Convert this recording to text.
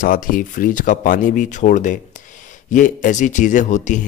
साथ ही फ्रिज का पानी भी छोड़ दें। ये ऐसी चीज़ें होती हैं।